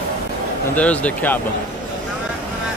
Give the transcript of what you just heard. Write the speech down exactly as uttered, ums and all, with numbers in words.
And there's the cab.